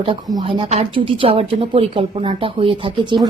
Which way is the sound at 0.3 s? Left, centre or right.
Right.